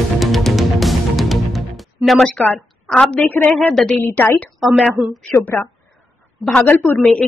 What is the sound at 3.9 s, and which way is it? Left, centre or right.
Speech, left.